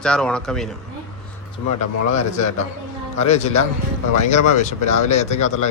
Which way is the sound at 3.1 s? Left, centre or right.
Centre.